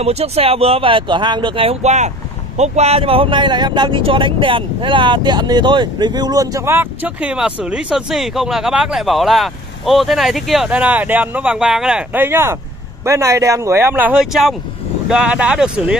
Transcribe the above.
Một chiếc xe vừa về cửa hàng được ngày hôm qua. Hôm qua nhưng mà hôm nay là em đang đi cho đánh đèn. Thế là tiện thì thôi review luôn cho các bác trước khi mà xử lý sơn xi, không là các bác lại bảo là ô thế này thế kia. Đây này, đèn nó vàng vàng này, đây nhá. Bên này đèn của em là hơi trong, đã được xử lý.